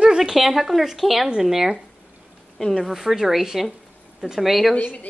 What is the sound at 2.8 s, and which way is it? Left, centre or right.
A woman's voice, centre.